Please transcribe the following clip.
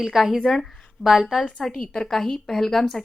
काही जण बालतालसाठी तर काही पहलगामसाठी.